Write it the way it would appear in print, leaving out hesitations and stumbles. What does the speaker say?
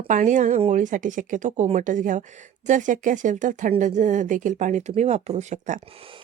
पाणी आंघोळीसाठी शक्यतो कोमटच घ्यावं. जर शक्य असेल तर थंड देखील पाणी तुम्ही वापरू शकता.